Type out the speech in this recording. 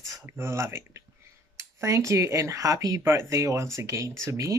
Love it. Thank you and happy birthday once again to me.